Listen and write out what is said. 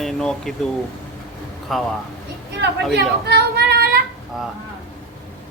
નો કીધું ખાવા. 1 કિલો ભજીયા આવી જાઓ. મોકલાવું મારા વાલા. હા.